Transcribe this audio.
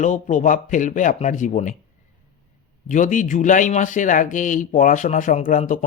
প্রভাব ফেলবে আপনার জীবনে। যদি জুলাই মাসের আগে এই পড়াশোনা সংক্রান্ত।